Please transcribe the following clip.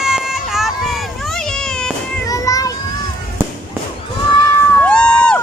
Happy New Year!